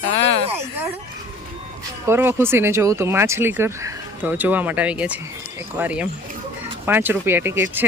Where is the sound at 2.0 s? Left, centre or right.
Centre.